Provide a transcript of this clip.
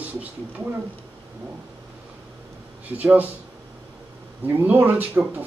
Гауссовским полем. Сейчас немножечко.